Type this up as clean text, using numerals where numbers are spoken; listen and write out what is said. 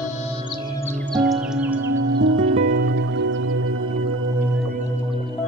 (no speech)